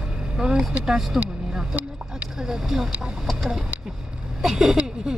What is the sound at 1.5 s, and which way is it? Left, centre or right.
Vehicle, centre.